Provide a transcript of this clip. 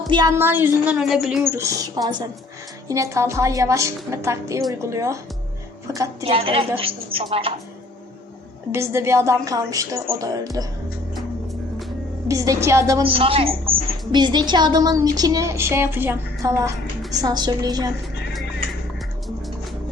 Atlayanlar yüzünden ölebiliyoruz bazen. Yine Talha yavaş gitme taktiği uyguluyor. Fakat direkt öldü. Direkt düştüm bu sefer. Bizde bir adam kalmıştı, o da öldü. Bizdeki adamın nickini şey yapacağım. Talha, sansürleyeceğim.